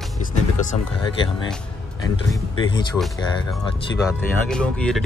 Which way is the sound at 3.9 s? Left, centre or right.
Centre.